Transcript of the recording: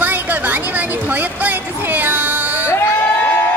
오마이걸 많이 많이 더 예뻐해주세요.